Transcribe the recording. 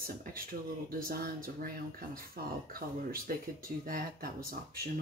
Some extra little designs around, kind of fall colors. They could do that. That was optional.